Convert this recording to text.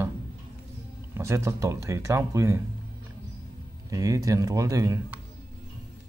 Mahse ta tawlh thei tlangpui a ni. Hei tiang rual deuhin.